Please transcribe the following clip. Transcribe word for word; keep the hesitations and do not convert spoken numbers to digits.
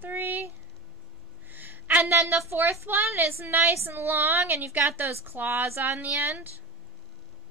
Three. And then the fourth one is nice and long, and you've got those claws on the end.